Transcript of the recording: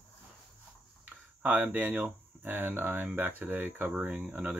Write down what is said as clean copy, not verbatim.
Hi, I'm Daniel, and I'm back today covering another